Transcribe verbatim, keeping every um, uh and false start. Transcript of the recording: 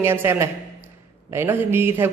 Anh em xem này. Đấy, nó sẽ đi theo.